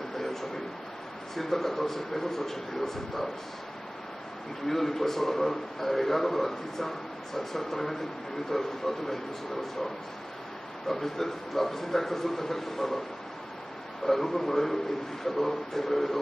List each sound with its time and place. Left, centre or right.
1.3 s a man's voice: centre
4.6 s a man's voice: centre
11.0 s a man's voice: centre
11.5 s a man's voice: centre
14.0 s a man's voice: centre